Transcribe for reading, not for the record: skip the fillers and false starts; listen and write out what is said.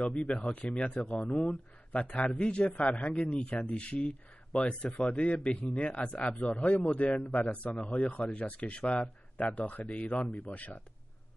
به حاکمیت قانون و ترویج فرهنگ نیک‌اندیشی با استفاده بهینه از ابزارهای مدرن و رسانه‌های خارج از کشور در داخل ایران می باشد.